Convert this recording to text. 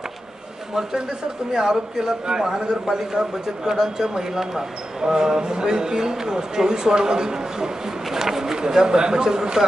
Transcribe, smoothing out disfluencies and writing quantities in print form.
मर्चंडे sir, तुम्ही आरोप केला की महानगरपालिका बचत गटांच्या महिलांना मुंबईतील 24 वॉर्डमधील ज्या बचत गट.